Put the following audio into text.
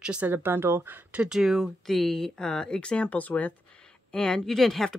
Just at a bundle to do the examples with. And you didn't have to